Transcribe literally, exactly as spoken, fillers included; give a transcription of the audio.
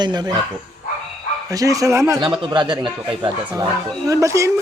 Na rin. Opo. Kasi salamat. Salamat po, brother. Ingat po kayo, brother. Salamat po. Ah, batiin mo.